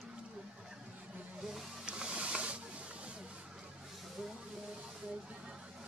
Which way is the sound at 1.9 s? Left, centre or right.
Right.